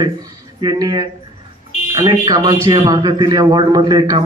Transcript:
यांनी अनेक कामांची या भागातील, या वॉर्डमधले काम.